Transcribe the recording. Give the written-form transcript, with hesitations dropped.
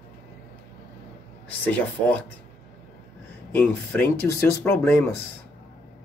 Seja forte. Enfrente os seus problemas.